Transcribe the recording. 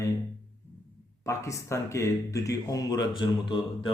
পাকিস্তানকে দুটি অঙ্গরাজ্যের মতো।